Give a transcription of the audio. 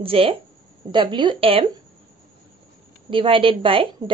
যে WM divided by.